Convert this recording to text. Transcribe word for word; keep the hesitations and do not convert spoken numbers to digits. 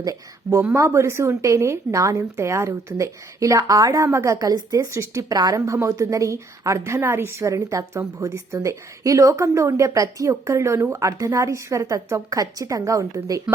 బొమ్మ బొరుసు ఉంటేనే నాణెం తయారవుతుంది. ఇలా ఆడామగ కలిస్తే సృష్టి ప్రారంభమవుతుందని అర్ధనారీశ్వరుని తత్వం బోధిస్తుంది. ఈ లోకంలో ఉండే ప్రతి ఒక్కరిలోనూ అర్ధనారీశ్వర తత్వం ఖచ్చితంగా ఉంటుంది.